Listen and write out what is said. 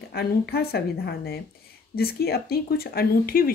अनूठा संविधान है जिसकी अपनी कुछ अनूठी।